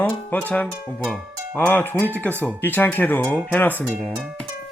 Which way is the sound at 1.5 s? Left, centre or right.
Left.